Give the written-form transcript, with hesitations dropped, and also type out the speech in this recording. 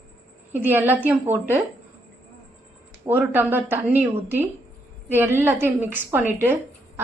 இது எல்லாத்தையும் போட்டு ஒரு டம்ளர் தண்ணி ஊற்றி இது எல்லாத்தையும் மிக்ஸ் பண்ணிவிட்டு.